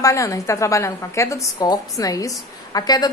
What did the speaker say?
A gente está trabalhando com a queda dos corpos, não é isso? A queda